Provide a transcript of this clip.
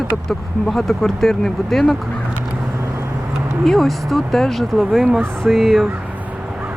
Тобто багатоквартирний будинок. І ось тут теж житловий масив.